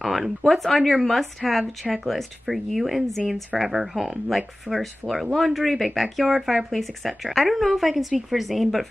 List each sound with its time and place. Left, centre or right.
0.0 s speech: centre